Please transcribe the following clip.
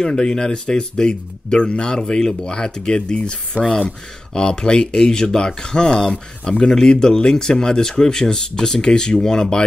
In the United States, they're not available. I had to get these from playasia.com. I'm gonna leave the links in my descriptions just in case you want to buy